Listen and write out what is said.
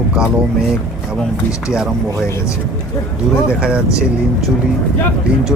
কালো মেঘ এবং বৃষ্টি আরম্ভ হয়ে গেছে। দূরে দেখা যাচ্ছে লিনচুলি।